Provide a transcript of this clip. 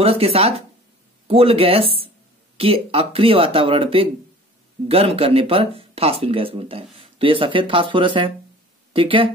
के साथ कोल गैस के अक्रिय वातावरण पे गर्म करने पर फास्फीन गैस बनता है। तो ये सफेद फास्फोरस है, ठीक है।